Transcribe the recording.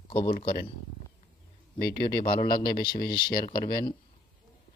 কবুল করেন। ভিডিওটি ভালো লাগলে বেশি বেশি শেয়ার করবেন।